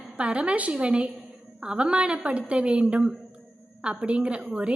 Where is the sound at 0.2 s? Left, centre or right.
Right.